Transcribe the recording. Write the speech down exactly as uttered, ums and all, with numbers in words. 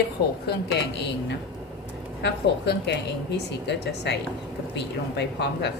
โขลกเครื่องแกงเองนะ ถ้าโขลกเครื่องแกงเองพี่สีก็จะใส่กะปิลงไปพร้อมกับ